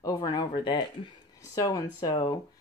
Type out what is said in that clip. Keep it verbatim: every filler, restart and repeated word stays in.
over and over that so-and-so